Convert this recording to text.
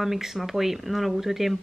Comics, ma poi non ho avuto tempo.